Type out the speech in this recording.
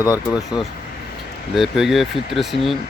Arkadaşlar, LPG filtresinin